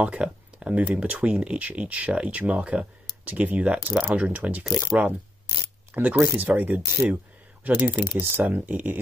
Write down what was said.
Marker and moving between each marker to give you that 120 click run. And the grip is very good too, which I do think is